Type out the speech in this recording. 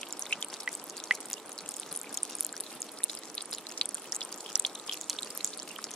(no speech)